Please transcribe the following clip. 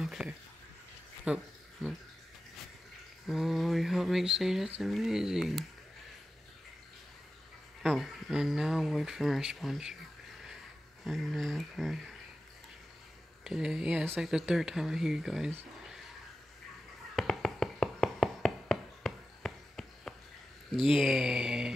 Okay. Oh, no. Oh, you helped make stage, that's amazing. Oh, and now word from our sponsor. And now for today. Yeah, it's like the third time I hear you guys. Yeah.